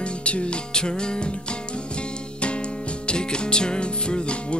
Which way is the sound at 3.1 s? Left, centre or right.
Left.